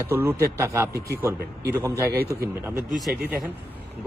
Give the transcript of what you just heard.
এত লুটের টাকা আপনি কি করবেন? এরকম জায়গায় তো কিনবেন। আপনি দুই সাইডেই দেখেন।